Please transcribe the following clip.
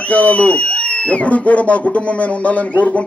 సహకారాలు ఎప్పుడు కూడా మా కుటుంబం మీద ఉండాలని కోరుకుంటున్నాను.